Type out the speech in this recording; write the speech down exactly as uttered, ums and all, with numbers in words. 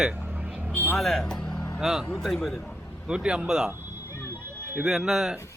மாலை. ആ. நூற்றி ஐம்பது. നൂറ്റി അമ്പതാ? ഇത് എന്നെ.